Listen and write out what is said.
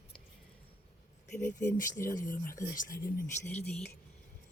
Bebek vermişleri alıyorum arkadaşlar. Vermemişleri değil.